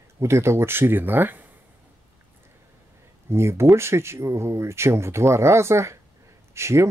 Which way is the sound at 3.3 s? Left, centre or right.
Right.